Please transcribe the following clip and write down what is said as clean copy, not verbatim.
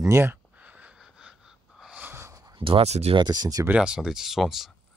Дне 29 сентября, смотрите, солнце.